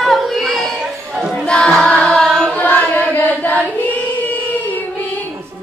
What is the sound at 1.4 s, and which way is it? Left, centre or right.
Choir, centre.